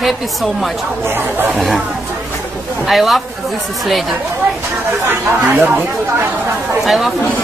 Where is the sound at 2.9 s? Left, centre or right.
Centre.